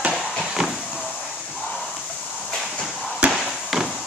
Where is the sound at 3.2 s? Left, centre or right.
Right.